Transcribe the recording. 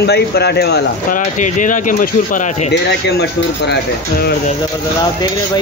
भाई पराठे वाला, पराठे, डेरा के मशहूर पराठे, डेरा के मशहूर पराठे। ज़बरदस्त ज़बरदस्त। आप देख रहे हैं भाई।